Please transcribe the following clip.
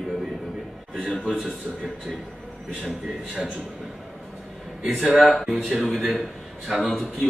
এইভাবে এইভাবে পেশেন্ট পরিচর্যার ক্ষেত্রে পেশেন্টকে সাহায্য করবেন। এছাড়া ডিমেনশিয়া রোগীদের সাধারণত কি